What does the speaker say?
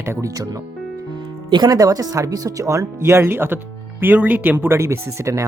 ক্যাটাগরির জন্য। এখানে দেওয়া আছে সার্ভিস হচ্ছে অন ইয়ারলি, অর্থাৎ purely temporary basis এটা নেওয়া।